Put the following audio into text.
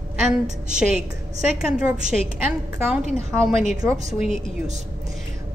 And shake. Second drop, shake, and counting how many drops we use.